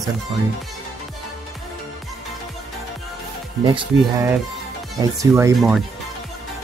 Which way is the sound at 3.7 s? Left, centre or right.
Centre.